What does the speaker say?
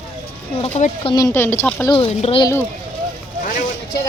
ఉడకబెట్టుకొని తింటే ఎండు చేపలు, ఎండు రొయ్యలు.